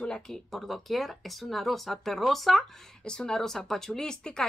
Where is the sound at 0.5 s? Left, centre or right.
Centre.